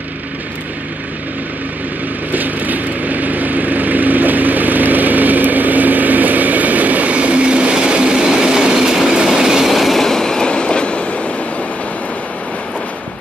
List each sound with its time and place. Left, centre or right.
2.3 s vehicle: right
8.3 s train: centre
9.7 s train: centre
10.0 s train: centre